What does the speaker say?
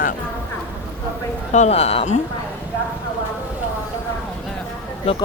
ข้าวหลาม แล้วก็